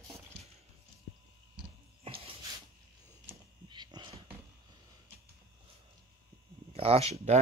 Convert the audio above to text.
Gosh dang.